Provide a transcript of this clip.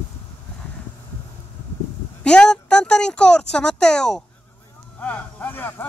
Via tanta rincorsa, Matteo!